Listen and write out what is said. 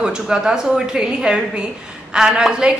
हो चुका था, so it really helped me and I was like.